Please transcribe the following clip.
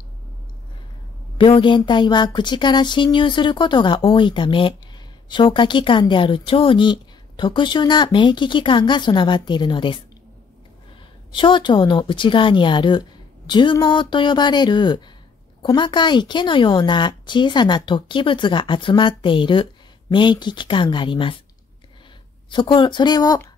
病原体は口から侵入することが多いため、消化器官である腸に特殊な免疫器官が備わっているのです。小腸の内側にある絨毛と呼ばれる細かい毛のような小さな突起物が集まっている免疫器官があります。それを